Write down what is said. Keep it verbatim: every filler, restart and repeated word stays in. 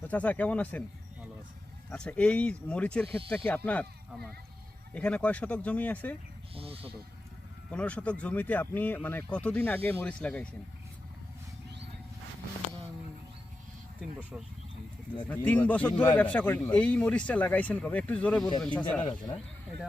তো চাচা কেমন আছেন? ভালো আছে। আচ্ছা, এই মরিচের ক্ষেতটা কি আপনার? আমার। এখানে কয় শতক জমি আছে? পনেরো শতক। পনেরো শতক জমিতে আপনি মানে কতদিন আগে মরিচ লাগাইছেন? ধরেন তিন বছর। মানে তিন বছর ধরে ব্যবসা করেন। এই মরিচটা লাগাইছেন কবে, একটু জোরে বলবেন চাচা। এটা।